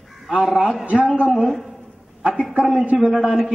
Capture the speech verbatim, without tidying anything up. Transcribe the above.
ఆ రాజ్యాంగము అతిక్రమించి వెళ్ళడానికి.